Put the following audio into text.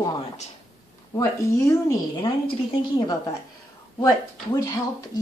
Want, what you need, and I need to be thinking about that. What would help